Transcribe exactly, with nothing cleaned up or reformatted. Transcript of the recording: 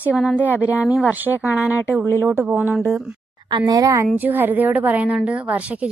ശിവനന്ദ അഭിരാമിയും വർഷയെ കാണാനായിട്ട് ഉള്ളിലോട്ട് പോകുന്നുണ്ട്. അന്നേരം അഞ്ജു ഹരിതയോട് പറയുന്നുണ്ട്, വർഷയ്ക്ക്.